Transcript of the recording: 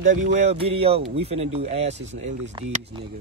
WL video. We finna do asses and LSDs, nigga.